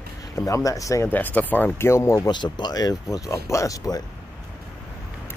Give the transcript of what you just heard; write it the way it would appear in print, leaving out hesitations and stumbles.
I mean, I'm not saying that Stephon Gilmore was a bust, but